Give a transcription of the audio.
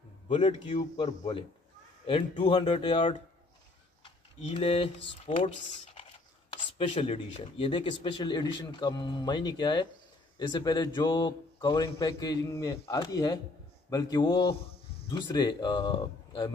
Bullet के ऊपर bullet and 200 yard Eley sports special edition. ये देखिए स्पेशल एडिशन का मायने क्या है। इससे पहले जो कवरिंग पैकेजिंग में आती है, बल्कि वो दूसरे।